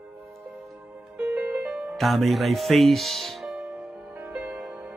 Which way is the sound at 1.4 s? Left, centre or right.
Right.